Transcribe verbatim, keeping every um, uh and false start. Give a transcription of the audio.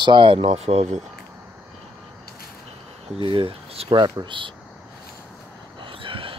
Siding off of it. Yeah, scrappers. Okay.